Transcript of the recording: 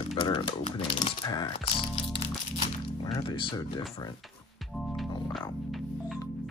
Better at opening these packs. Why are they so different? Oh wow.